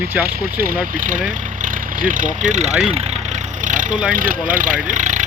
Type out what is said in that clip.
চাষ করছে, ওনার পিছনে যে বকের লাইন, এত লাইন যে বলার বাইরে।